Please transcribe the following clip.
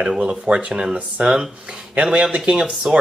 The Wheel of Fortune and the Sun. And we have the King of Swords.